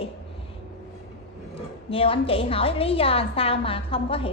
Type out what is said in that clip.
Nhiều anh chị hỏi lý do làm sao mà không có hiệu.